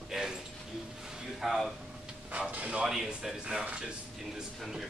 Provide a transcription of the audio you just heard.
And you have an audience that is not just in this country.